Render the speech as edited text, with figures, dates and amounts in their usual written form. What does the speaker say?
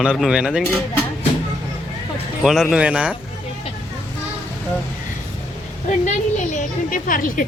Owner నువ్వేనా దీనికి? Owner నువ్వేనా? ఉండని, లేకుంటే పర్లేదు.